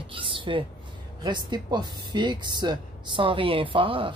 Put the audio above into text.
Qui se fait. Restez pas fixe sans rien faire.